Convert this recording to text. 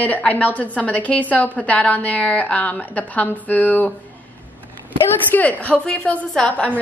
I melted some of the queso, put that on there. The pumfu. It looks good. Hopefully it fills this up. I'm